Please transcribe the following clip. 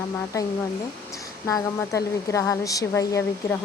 అన్నమాట. ఇంగోండి నాగమ్మ తల్లి విగ్రహాలు, శివయ్య విగ్రహం.